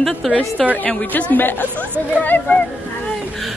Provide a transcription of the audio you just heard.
In the thrift store, and we just met a subscriber.